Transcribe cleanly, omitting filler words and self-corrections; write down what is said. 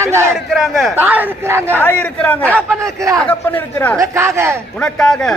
இருக்கிறாங்க, தாய் இருக்கிறாங்க, தாய் இருக்கிறாங்க, தகப்பன் இருக்கிறார், தகப்பன் இருக்கிறார். உனக்காக உனக்காக.